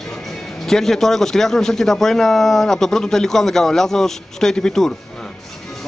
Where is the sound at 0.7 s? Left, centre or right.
Centre.